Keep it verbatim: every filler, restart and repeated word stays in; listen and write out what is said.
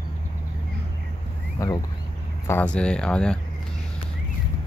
Mă rog, fazele alea.